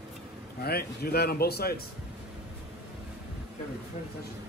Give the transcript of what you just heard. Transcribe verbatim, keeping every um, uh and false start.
All right, do that on both sides. Kevin, pay attention.